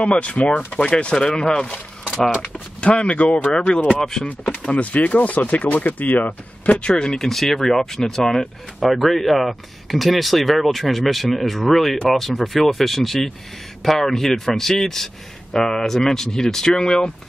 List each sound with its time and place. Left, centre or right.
0.0 s speech: left
2.8 s speech: left
4.6 s speech: left
6.8 s speech: centre
7.2 s speech: centre